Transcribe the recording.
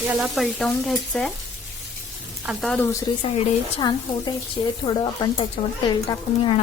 याला पलटवून घ्यायचं आहे. आता दुसरी साईडही छान होऊ द्यायची आहे. थोडं आपण त्याच्यावर तेल टाकून घेणार.